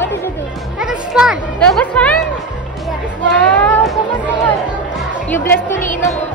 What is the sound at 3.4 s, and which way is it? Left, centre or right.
Music, centre.